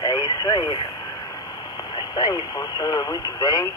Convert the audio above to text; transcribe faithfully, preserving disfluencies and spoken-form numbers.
É isso aí, cara. Mas tá aí, funciona muito bem.